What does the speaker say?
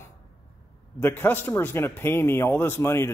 The customer's going to pay me all this money to